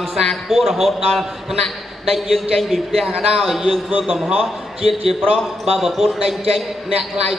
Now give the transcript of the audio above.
សារខ្ពស់រហូតដល់ថ្នាក់ដេញយើងចេញពីផ្ទះក៏ដោយយើងធ្វើកំហុសជាតិជាប្រុសបើប្រពន្ធដេញចេញអ្នកថ្លៃ។